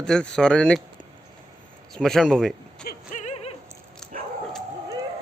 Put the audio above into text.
सार्वजनिक स्मशानभूमी.